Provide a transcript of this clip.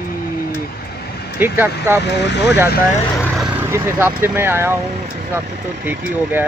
ठीक ठाक काम हो जाता है। जिस हिसाब से मैं आया हूँ उस हिसाब से तो ठीक ही हो गया है।